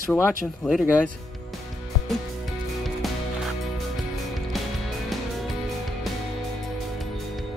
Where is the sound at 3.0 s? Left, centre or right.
Centre.